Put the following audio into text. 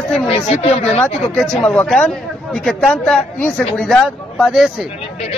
Este municipio emblemático que es Chimalhuacán y que tanta inseguridad padece.